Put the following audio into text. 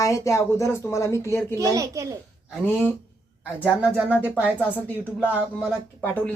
आहे त्या अगोदरच तुम्हाला मी क्लिअर केलं आहे. केलंय केलंय. आणि ज्यांना ज्यांना ते पाहायचं असेल ते युट्यूबला तुम्हाला पाठवलेलं.